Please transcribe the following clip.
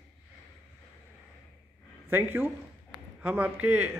Thank you. हम आपके।